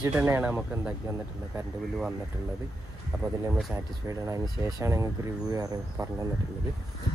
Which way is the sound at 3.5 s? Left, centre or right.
Centre.